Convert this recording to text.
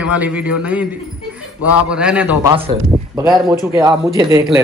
वाली वीडियो नहीं दी, वो आप रहने दो बस, बगैर मोछू के आप मुझे देख ले।